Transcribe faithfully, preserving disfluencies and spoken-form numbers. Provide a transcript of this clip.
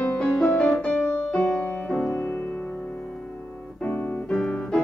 (no speech)